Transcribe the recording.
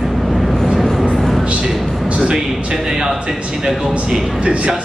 是，所以真的要真心的恭喜。谢谢。